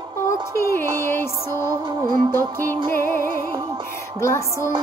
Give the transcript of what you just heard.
Ochii ei sunt ochii mei, glasul.